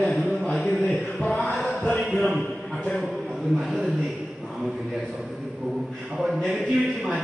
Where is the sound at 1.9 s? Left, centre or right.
Centre.